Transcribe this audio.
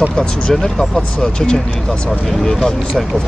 Շատ կան սյուժեներ կապված չեչեն երիտասարդների հետ, Հյուսիսային։